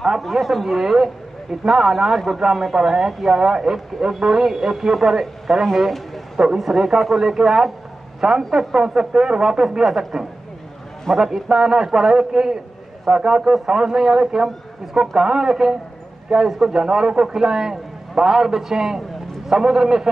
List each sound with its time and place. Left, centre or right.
0.2 s speech: centre
5.8 s a sound: centre
6.4 s speech: centre